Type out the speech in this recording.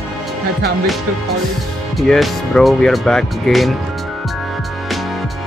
At Ambedkar College. Yes, bro, we are back again.